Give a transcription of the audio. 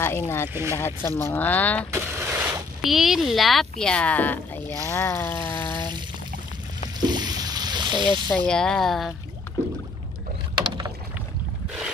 Kain natin lahat sa mga tilapia. Ayan. Saya-saya.